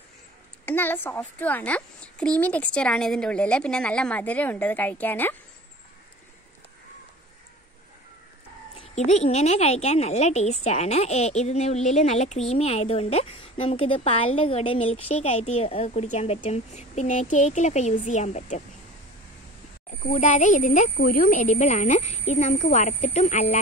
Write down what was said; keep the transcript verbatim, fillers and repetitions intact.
നല്ല സോഫ്റ്റുമാണ്, ക്രീമി ടെക്സ്ചറാണ് ഇതിന്റെ ഉള്ളിൽ. പിന്നെ നല്ല മധുരമുണ്ട് ഇത് കഴിക്കാൻ. ഇത് ഇങ്ങനെ കഴിക്കാൻ നല്ല ടേസ്റ്റാണ്. ഇതിനുള്ളിൽ നല്ല ക്രീമി ആയതുകൊണ്ട് നമുക്കിത് പാലിന്റെ കൂടെ മിൽക്ക് ഷേക്ക് ആയിട്ട് കുടിക്കാൻ പറ്റും. പിന്നെ കേക്കിലൊക്കെ യൂസ് ചെയ്യാൻ പറ്റും. കൂടാതെ ഇതിന്റെ കുരുവും എഡിബിളാണ്. ഇത് നമുക്ക് വറുത്തിട്ടും അല്ലാ.